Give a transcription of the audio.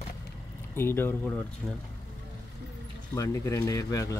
ఈ డోర్ కూడా ఒరిజినల్. బండికి రెండు ఎయిర్ బ్యాగ్లు.